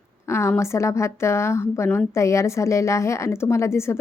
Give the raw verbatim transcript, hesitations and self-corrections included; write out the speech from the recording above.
मसाला भात बनवून तयार झालेला आहे आणि तुम्हाला दिसत.